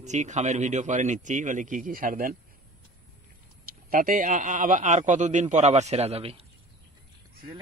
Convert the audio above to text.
খামের ভিডিও পরে নিচ্ছি, বলে কি কি সার দেন। তাতে আবার আর কতদিন পর আবার সেরা যাবে?